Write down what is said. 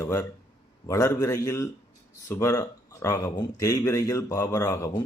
வளர்பிறையில் சுபராகவும் தேய்பிறையில் பாபராகவும்.